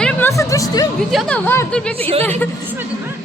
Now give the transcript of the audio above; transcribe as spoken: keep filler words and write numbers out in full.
Benim nasıl düştüğüm videoda vardır. Bekle izle. Düşmedin mi?